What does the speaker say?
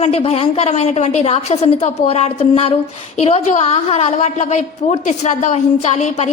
భయంకరమైనటువంటి రాక్షసునితో పోరాడుతున్నారు. ఈరోజు ఆహార అలవాట్లపై పూర్తి శ్రద్ధ వహించాలి.